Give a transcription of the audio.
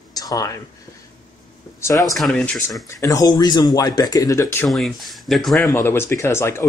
time. So that was kind of interesting. And the whole reason why Becca ended up killing their grandmother was because, like, oh